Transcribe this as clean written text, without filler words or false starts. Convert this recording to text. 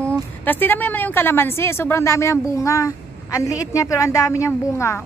Tapos tingnan mo naman yung kalamansi, sobrang dami ng bunga. Ang liit niya pero ang dami niyang bunga.